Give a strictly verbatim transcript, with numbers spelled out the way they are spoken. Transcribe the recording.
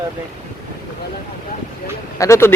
Ano to?